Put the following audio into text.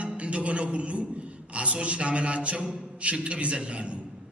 እንደሆነ ሁሉ ዓሦች ላመላቸው ሽቅብ ይዘላሉ።